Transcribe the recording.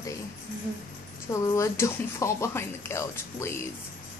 Tallulah, don't fall behind the couch, please.